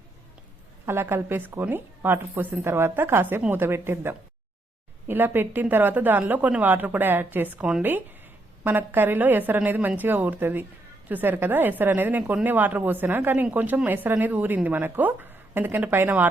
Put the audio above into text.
అలా కలిపేసుకొని వాటర్ పోసిన తర్వాత కాసేపు మూత పెట్టేద్దాం. ఇలా పెట్టిన తర్వాత దానిలో కొన్ని వాటర్ కూడా యాడ్ చేసుకోండి. మన కర్రీలో ఎసరు అనేది మంచిగా ఊరుతుంది. చూసారు కదా, ఎసరు అనేది నేను కొన్ని వాటర్ పోసినా కానీ ఇంకొంచెం ఎసరు అనేది ఊరింది మనకు, ఎందుకంటే పైన వాటర్.